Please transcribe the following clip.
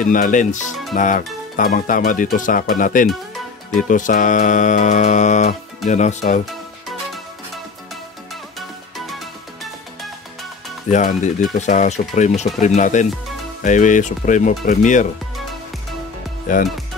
Na lens na tamang-tama dito sa kwan natin, dito sa yan, sa yan, dito sa Supremo Supreme natin, Highway Supremo Premier. Yan.